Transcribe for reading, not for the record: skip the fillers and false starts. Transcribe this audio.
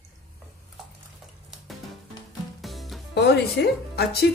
और इसे अच्छी